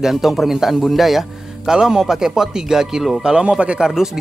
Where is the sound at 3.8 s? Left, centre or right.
Centre.